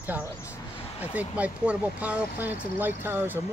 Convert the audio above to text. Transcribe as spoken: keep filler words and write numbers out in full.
Towers. I think my portable power plants and light towers are more.